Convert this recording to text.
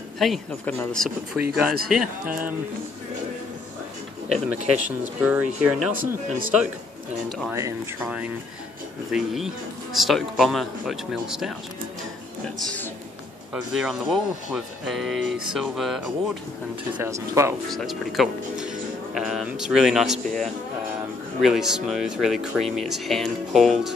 Hey, I've got another sip it for you guys here at the McCashin's Brewery here in Nelson, in Stoke, and I am trying the Stoke Bomber Oatmeal Stout. It's over there on the wall with a silver award in 2012, so that's pretty cool. It's a really nice beer, really smooth, really creamy. It's hand pulled.